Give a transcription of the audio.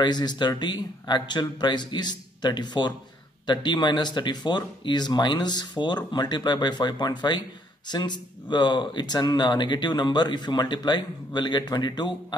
Price is 30, actual price is 34. 30 minus 34 is minus 4 multiplied by 5.5. Since it's a negative number, if you multiply, we'll get 22.